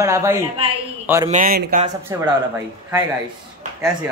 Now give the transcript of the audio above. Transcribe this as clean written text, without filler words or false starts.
बड़ा भाई, और मैं इनका सबसे बड़ा वाला भाई। हाय गाइस, कैसे?